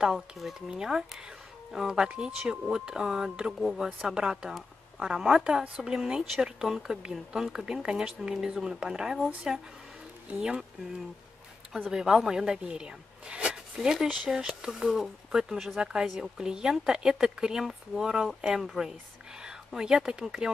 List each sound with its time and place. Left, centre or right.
0.0 s speech: centre
11.9 s speech: centre
15.8 s speech: centre
19.4 s speech: centre